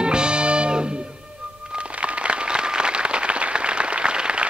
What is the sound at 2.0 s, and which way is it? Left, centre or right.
Applause, right.